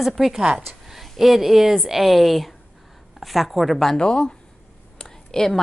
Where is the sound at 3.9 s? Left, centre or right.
Left.